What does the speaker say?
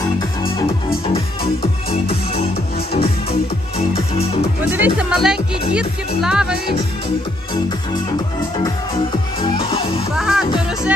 Подивіться, маленькі дітки плавають. Багато.